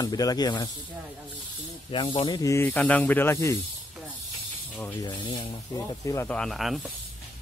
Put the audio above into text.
Beda lagi ya, Mas? Beda yang ini. Yang poni di kandang beda lagi. Ya. Oh iya, ini yang masih kecil atau anakan.